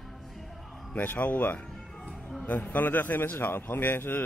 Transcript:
奶茶500。刚才在黑门市场旁边是。